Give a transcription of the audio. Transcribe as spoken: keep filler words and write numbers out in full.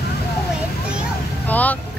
Itu yuk. Oh.